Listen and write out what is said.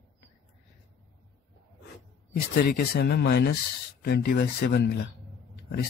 इस तरीके से हमें -20/7 मिला। और इस